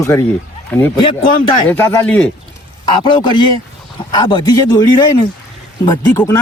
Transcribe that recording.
કરીએ અને એ એક કોમ થાય. વેચાતા લઈએ. આપણે કરીએ, આ બધી જે દોરડી રહી ને બધી કોકના.